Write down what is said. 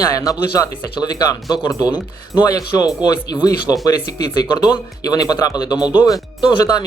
Наближатися чоловікам до кордону. Ну а якщо у когось і вийшло пересікти цей кордон, і вони потрапили до Молдови, то вже там.